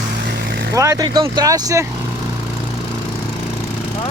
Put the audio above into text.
Квадриком краще?